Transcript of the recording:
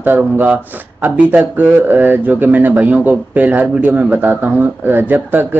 रहूँगा। अभी तक जो कि मैंने भाइयों को पहले हर वीडियो में बताता हूँ, जब तक।